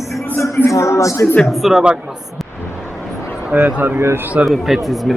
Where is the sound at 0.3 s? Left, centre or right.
Left.